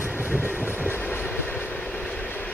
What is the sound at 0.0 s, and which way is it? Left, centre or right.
Train, right.